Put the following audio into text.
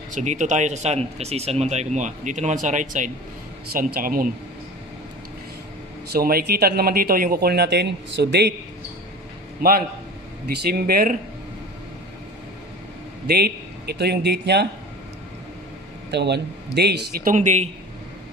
So dito tayo sa sun kasi sun man tayo kumuha. Dito naman sa right side, sun tsaka moon. So makikita naman dito yung kukunin natin. So date, month, December, date, ito yung date niya. Ito one, days, itong day.